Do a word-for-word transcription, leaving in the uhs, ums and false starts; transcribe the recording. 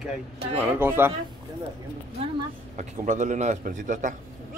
Manuel, ¿cómo está? ¿Qué anda haciendo? No, nomás. Aquí comprándole una despensita está.